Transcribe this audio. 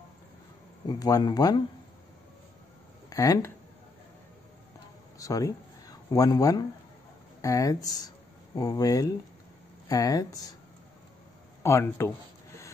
1 1 and, sorry, 1 1 as well as onto.